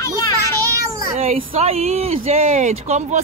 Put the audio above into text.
Mussarela. É isso aí, gente. Como